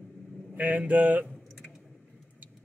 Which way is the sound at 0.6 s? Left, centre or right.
Right.